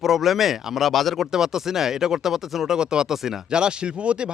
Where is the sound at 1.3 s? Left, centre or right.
Centre.